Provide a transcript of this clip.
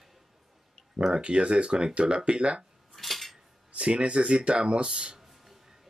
Bueno, aquí ya se desconectó la pila. Si necesitamos